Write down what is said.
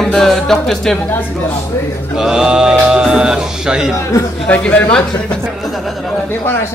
The doctor's table. Shaheen. Thank you very much.